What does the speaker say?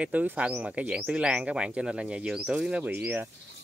Cái tưới phân mà cái dạng tưới lan các bạn, cho nên là nhà vườn tưới nó bị.